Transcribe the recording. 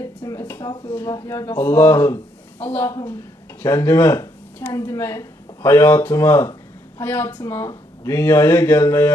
Ettim. Estağfurullah ya Gaffar. Allah'ım. Allah'ım. Kendime, kendime, hayatıma, hayatıma, dünyaya gelmeye.